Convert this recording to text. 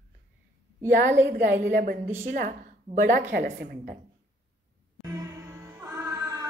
या लयीत गायलेल्या बंदिशीला बडा ख्याल असे म्हणतात.